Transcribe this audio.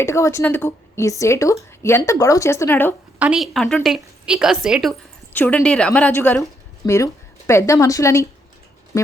లేటుగా వచ్చినందుకు ఈ సేటు ఎంత గొడవ చేస్తున్నాడో అని అంటుంటే ఇక సేటు, చూడండి రామరాజు గారు, మీరు పెద్ద మనుషులని.